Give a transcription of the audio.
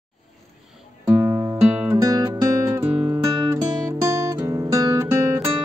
(no speech)